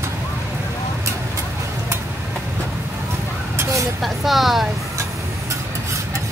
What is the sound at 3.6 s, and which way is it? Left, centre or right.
Vehicle, right.